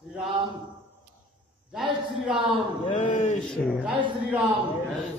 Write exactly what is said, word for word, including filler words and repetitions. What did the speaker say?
Shri Ram, Jai Shri Ram, Jai Shri Ram.